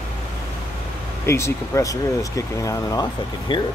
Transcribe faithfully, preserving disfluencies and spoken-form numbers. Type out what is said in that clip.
A C compressor is kicking on and off. I can hear it.